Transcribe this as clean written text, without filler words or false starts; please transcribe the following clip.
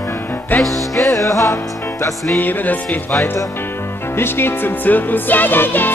Pech gehabt, das Leben, es geht weiter. Ich geh zum Zirkus.